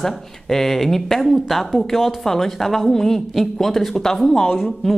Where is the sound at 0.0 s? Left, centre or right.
Centre.